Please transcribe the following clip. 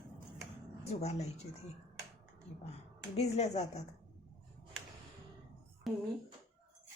भिजू घालायचे ते. हे पहा, भिजल्या जातात. मी.